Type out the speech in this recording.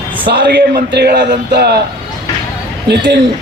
ಸಾರಿಗೆ ಮಂತ್ರಿಗಳಾದಂಥ ನಿತಿನ್.